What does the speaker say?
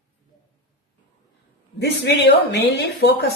This video mainly focuses